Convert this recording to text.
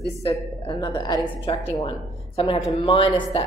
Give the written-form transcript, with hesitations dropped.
This is another adding subtracting one. So I'm going to have to minus that.